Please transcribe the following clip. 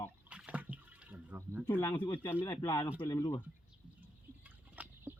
ช่วงหลังรู้สึกว่าจะไม่ได้ปลาเนาะเป็นอะไรไม่รู้อะ